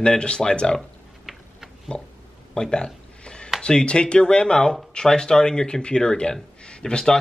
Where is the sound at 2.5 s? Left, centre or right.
Centre.